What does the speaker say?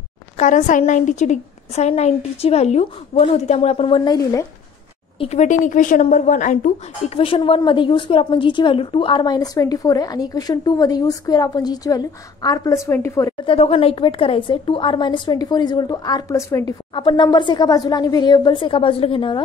कारण sine 90ची value one होती, त्यामुळे आपण वन नाही लिहिलं आहे. Equating equation number 1 and 2. Equation वनमध्ये you square upon जीची value 2r minus 24 आहे आणि इक्वेशन टूमध्ये you square upon जीची value are plus 24 आहे. तर त्या दोघांना इक्वेट करायचं आहे. 2r minus 24 is equal to r plus 24. आपण नंबर्स एका बाजूला आणि व्हेरिएबल्स एका बाजूला घेणार आहोत.